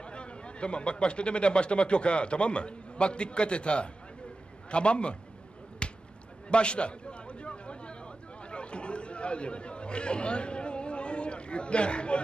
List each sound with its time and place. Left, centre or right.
0.0 s a man's voice: left
5.8 s basketball bounce: left
6.5 s a sound: left
8.5 s chatter: left